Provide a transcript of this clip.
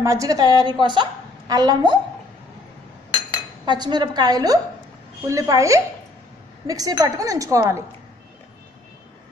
మజ్జిగ తయారీ కోసం అల్లము, పచ్చిమిరపకాయలు, ఉల్లిపాయ మిక్సీ పట్టుకుని ఉంచుకోవాలి.